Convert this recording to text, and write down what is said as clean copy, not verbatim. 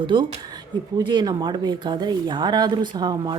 ಈ ಪೂಜೆಯನ್ನು ಮಾಡಬೇಕಾದ್ರೆ ಯಾರಾದರೂ ಸಹ.